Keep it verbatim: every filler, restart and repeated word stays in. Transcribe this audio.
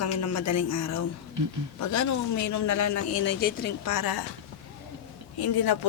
Kami ng madaling araw. Pag ano, uminom na lang ng energy drink para hindi na po.